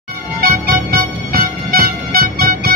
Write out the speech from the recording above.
(no speech)